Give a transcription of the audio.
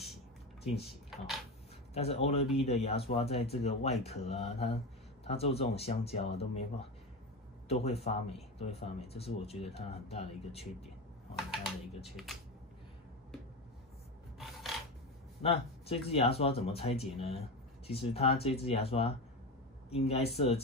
进洗啊。但是 Oral-B 的牙刷在这个外壳啊，它做这种橡胶啊都没办法，都会发霉，都会发霉，这是我觉得它很大的一个缺点啊，很大的一个缺点。那这支牙刷怎么拆解呢？其实它这支牙刷应该设计。